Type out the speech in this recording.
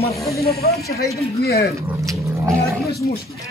مرحبا، اللي ما بغاهمش يحيدهم الدنيا هاني، ما عندناش مشكل.